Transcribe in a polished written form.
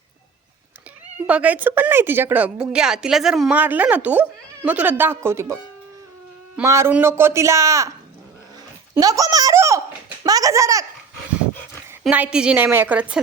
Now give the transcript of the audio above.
बघायचं पण नाही तिच्याकडं. बुग्या, तिला जर मारलं ना तू, मग तुला दाखवते बघ. मारू नको तिला, नको मारू. माग जरा. नाही, तिची नाही माया करत. चल.